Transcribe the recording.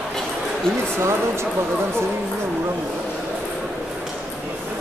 Elif sahadan çık bak, adam senin yüzünden vuramıyor.